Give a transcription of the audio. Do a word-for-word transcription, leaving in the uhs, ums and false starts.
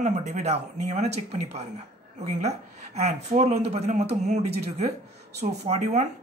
நம்ம டிவைட் ஆகும். நீங்கள் வேணால் செக் பண்ணி பாருங்கள், ஓகேங்களா? அண்ட் ஃபோரில் வந்து பார்த்தீங்கன்னா மொத்தம் மூணு டிஜிட் இருக்குது. So forty one.